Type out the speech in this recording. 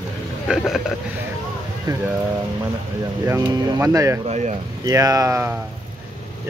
Yang mana? Yang mana ya? Murah ya. Ya.